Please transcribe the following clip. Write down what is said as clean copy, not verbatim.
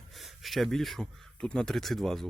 Ще більшу, тут на 32 зуби.